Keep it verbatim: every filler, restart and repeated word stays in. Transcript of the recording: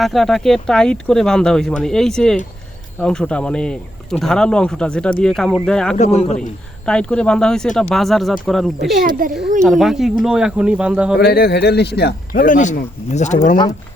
কাঁকড়াটাকে tight করে বাঁধা হয়েছে, মানে এই যে অংশটা, মানে ধারালো অংশটা যেটা দিয়ে কামড় দেয়, আক্রমণ করে, টাইট করে বাঁধা হয়েছে, এটা বাজারজাত করার উদ্দেশ্যে। আর বাকিগুলো এখনই বাঁধা হবে। মেজাজটা গরম।